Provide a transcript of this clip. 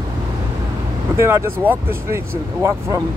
But then I just walked the streets and walked from